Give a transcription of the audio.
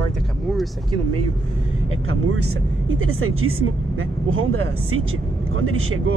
Porta é camurça, aqui no meio é camurça. Interessantíssimo, né? O Honda City, quando ele chegou